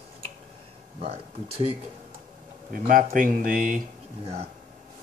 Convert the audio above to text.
Right, boutique. We're mapping the... Yeah.